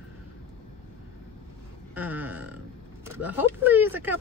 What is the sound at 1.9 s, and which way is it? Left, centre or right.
Speech, centre.